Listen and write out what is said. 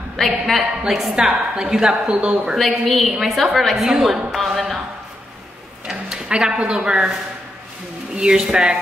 Like not like stop, like you got pulled over. Like me, myself, or like someone. Oh, then no. Yeah. I got pulled over years back.